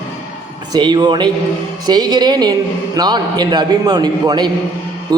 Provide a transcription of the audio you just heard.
செய்வோனை செய்கிறேன் நான் என்று அபிமானிப்போனை.